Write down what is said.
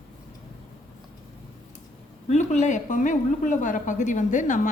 உள்ளுக்குள்ளே எப்போவுமே உள்ளுக்குள்ளே வர பகுதி வந்து நம்ம